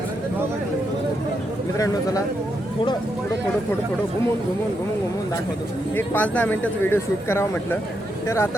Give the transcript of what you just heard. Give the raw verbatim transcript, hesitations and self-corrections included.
मित्रांनो, चला थोडं थोडं थोडं थोडं थोडं घुमून घुमून घुमून घुमून दाखवतो. एक पाच दहा मिनिटाचा व्हिडिओ शूट करावं म्हटलं तर आता.